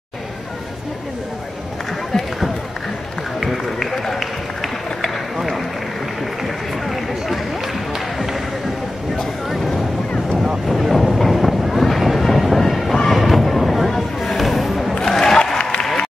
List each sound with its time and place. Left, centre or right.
3.3 s run: centre
10.7 s a sound: centre
15.0 s crowd: centre
15.3 s applause: centre